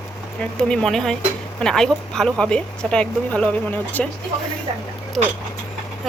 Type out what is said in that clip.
একদমই মনে হয়, মানে I hope ভালো হবে, সেটা একদমই ভালো হবে মনে হচ্ছে। তো।